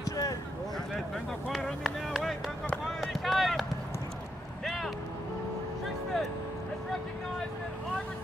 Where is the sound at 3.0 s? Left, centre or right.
Centre.